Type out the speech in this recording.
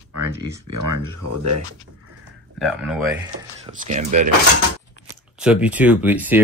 Orange used to be orange the whole day. That went away, so it's getting better. What's up, YouTube? Bleetz here.